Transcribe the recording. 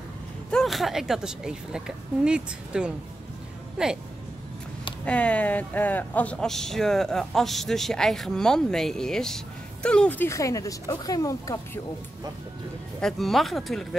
Dan ga ik dat dus even lekker niet doen. Nee. En als dus je eigen man mee is, dan hoeft diegene dus ook geen mondkapje op. Mag natuurlijk wel. Het mag natuurlijk wel.